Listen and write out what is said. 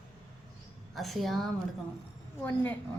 அசையாமல் எடுக்கணும். 1.